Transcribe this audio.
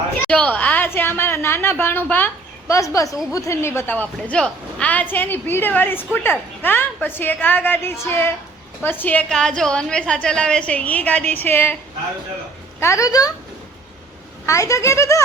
જો આ છે અમારા નાના ભાણુભા. બસ બસ, ઊભું થઈને નહીં બતાવો આપણે. જો આ છે એની ભીડ વાળી સ્કૂટર. હા, પછી એક આ ગાડી છે, પછી એક આ જો અન્વેષા ચલાવે છે એ ગાડી છે. તારું તું હાય તો કીધું તું.